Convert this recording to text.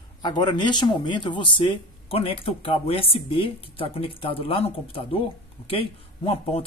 Agora, neste momento, você conecta o cabo USB que está conectado lá no computador, ok? Uma ponta.